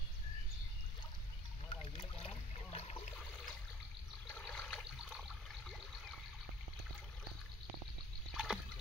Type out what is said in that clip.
What are you guys?